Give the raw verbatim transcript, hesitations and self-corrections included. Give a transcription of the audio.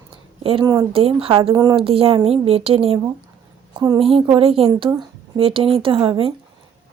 এর মধ্যে ভাতগুলো দিয়ে আমি বেটে নেব। খুব মিহি করে কিন্তু বেটে নিতে হবে।